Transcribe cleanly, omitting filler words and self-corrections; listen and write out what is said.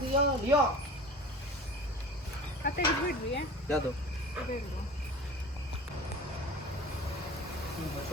Leo. ತೆಗೆದ್ಬಿಡ್ರಿ. ಯಾವುದು?